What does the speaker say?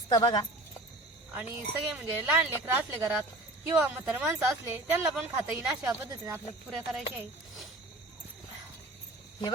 बघा. आणि सगळे म्हणजे लहान लेकरं असले घरात किंवा म्हातारे माणसं असले, त्यांना पण खाता येईल अशा पद्धतीने आपल्या पुऱ्या करायच्या आहे. हे.